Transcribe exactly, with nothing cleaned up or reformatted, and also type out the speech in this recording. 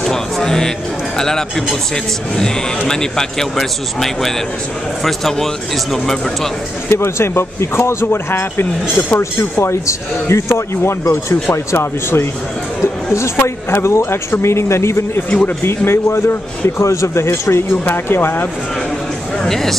twelfth. Uh, a lot of people said uh, Manny Pacquiao versus Mayweather. First of all, it's November twelfth. Yeah, but I'm saying, but because of what happened, the first two fights, you thought you won both two fights, obviously. Does this fight have a little extra meaning than even if you would have beaten Mayweather because of the history that you and Pacquiao have? Yes.